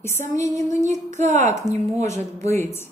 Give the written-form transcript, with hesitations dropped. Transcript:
И сомнений ну никак не может быть.